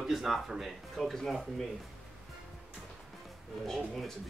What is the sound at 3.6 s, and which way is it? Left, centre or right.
Speech, centre.